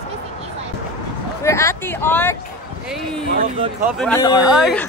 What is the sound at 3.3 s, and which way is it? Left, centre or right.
Speech, centre.